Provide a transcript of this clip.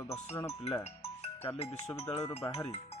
10 ଜଣ ପିଲା କାଲି ବିଶ୍ୱବିଦ୍ୟାଳୟରୁ ବାହାରି।